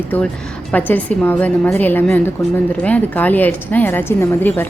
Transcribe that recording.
தூள், பச்சரிசி மாவு அந்த மாதிரி எல்லாமே வந்து கொண்டு வந்துடுவேன். அது காலி ஆயிடுச்சுன்னா யாராச்சும் இந்த மாதிரி.